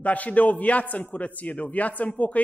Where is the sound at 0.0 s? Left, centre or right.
Left.